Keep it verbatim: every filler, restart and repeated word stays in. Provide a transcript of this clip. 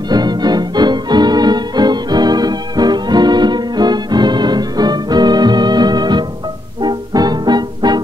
(no speech)